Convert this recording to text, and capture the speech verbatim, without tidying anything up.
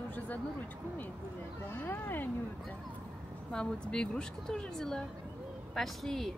Уже за одну ручку умеет гулять, да, Анюта? Мама у тебя игрушки тоже взяла? Пошли.